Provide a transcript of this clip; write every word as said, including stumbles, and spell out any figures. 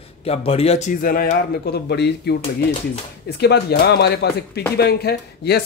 क्या बढ़िया चीज़ है ना यार, मेरे को तो बड़ी क्यूट लगी ये चीज़। इसके बाद यहाँ हमारे पास एक पिगी बैंक है, ये।